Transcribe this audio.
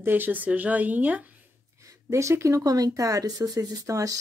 Deixa o seu joinha. Deixa aqui no comentário se vocês estão achando.